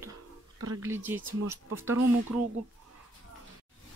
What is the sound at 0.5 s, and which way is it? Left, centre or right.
Speech, right.